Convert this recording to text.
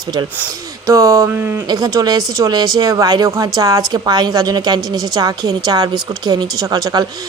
Hospital. তো এখানে চলে এসেছি, চলে এসে বাইরে ওখানে চা আজকে পাইনি, তার জন্য ক্যান্টিন এসে চা খেয়ে নিচ্ছি, চা আর বিস্কুট খেয়ে নিচ্ছি সকাল সকাল।